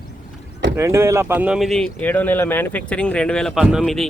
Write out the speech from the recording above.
2019 ఏడో నెల మ్యానుఫ్యాక్చరింగ్, 2019.